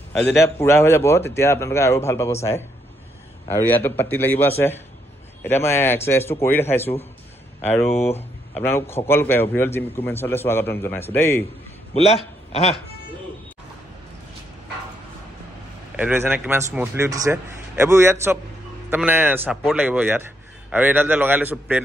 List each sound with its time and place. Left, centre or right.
0.1 s a man's voice: centre
11.9 s a man's voice: centre
16.0 s a man's voice: centre